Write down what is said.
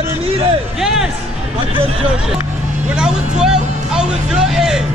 I didn't need it. Yes. I'm just joking. When I was 12, I was your age.